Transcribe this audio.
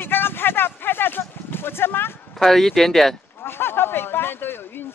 你刚刚拍到这火车吗？拍了一点点。尾巴。那都有运。